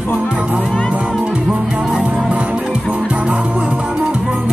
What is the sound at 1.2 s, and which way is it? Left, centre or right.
Music, right.